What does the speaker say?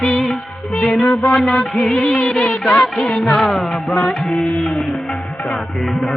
বেনুবন ঘিরে ডাকে না বাঁশি, ডাকে না।